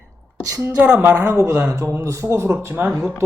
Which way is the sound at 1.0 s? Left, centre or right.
Right.